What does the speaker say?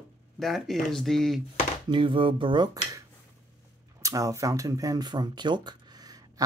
That is the Nouveau Baroque fountain pen from Kilk.